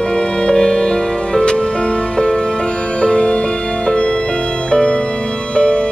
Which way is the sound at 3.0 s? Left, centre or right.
Left.